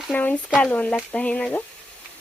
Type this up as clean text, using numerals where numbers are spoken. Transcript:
नावानेच कालवण लागतं आहे ना ग?